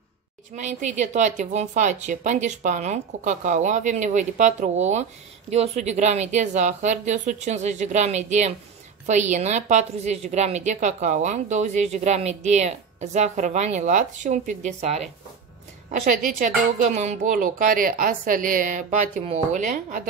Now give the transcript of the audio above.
Deci mai întâi de toate vom face pandișpanul cu cacao. Avem nevoie de 4 ouă, de 100 de grame de zahăr, de 150 de grame de făină, 40 de grame de cacao, 20 de grame de zahăr vanilat și un pic de sare. Așa, deci adăugăm în bolul care a să le batem ouăle.